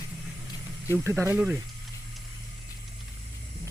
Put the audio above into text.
এ উঠে দাঁড়ালো রে।